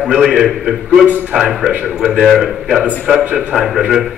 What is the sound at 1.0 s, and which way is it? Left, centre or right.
Speech, right.